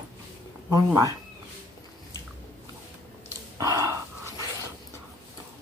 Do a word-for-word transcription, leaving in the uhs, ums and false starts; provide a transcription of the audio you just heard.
먹는 말.